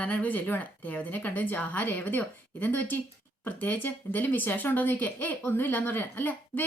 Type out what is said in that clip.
ചെല്ലുവാണ്. രേവതിനെ കണ്ടു, ആഹാ രേവതിയോ, ഇതെന്ത് പറ്റി, പ്രത്യേകിച്ച് എന്തെങ്കിലും വിശേഷം ഉണ്ടോന്ന് ചോദിക്കുക. ഏയ് ഒന്നുമില്ലാന്ന് പറയാം. അല്ല.